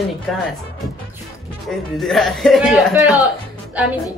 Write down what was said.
Ni caras. Pero a mí sí.